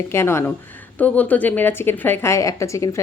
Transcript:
কেন আনো? তো বলতো যে মেয়েরা চিকেন ফ্রাই খায়, একটা চিকেন ফ্রাই।